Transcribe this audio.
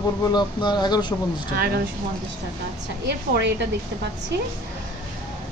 পড়বে হলো আপনার 1150 টাকা। 1150 টাকা। আচ্ছা, এরপরে এটা দেখতে পাচ্ছি।